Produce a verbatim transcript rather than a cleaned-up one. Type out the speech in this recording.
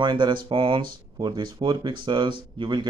The response for these four pixels, you will get.